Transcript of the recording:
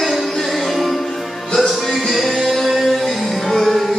Ending. Let's begin anyway.